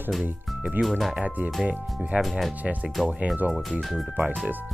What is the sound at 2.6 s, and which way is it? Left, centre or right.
Speech, right.